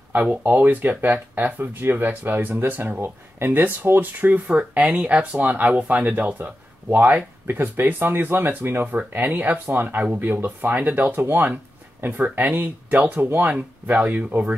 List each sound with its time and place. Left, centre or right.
0.1 s speech: right
11.2 s speech: right
12.0 s speech: right